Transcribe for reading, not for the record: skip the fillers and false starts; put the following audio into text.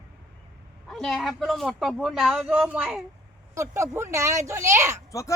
અને આ પેલો મોટો ભૂંડ આવ્યો જો મોય, મોટો ભૂંડ આવ્યો જો લે. ચોક્કસ.